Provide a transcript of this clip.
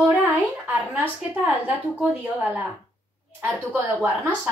Orain arnasketa aldatuko diodala. Hartuko dugu arnasa.